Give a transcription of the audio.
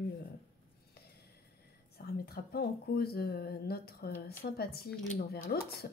Ça remettra pas en cause notre sympathie l'une envers l'autre.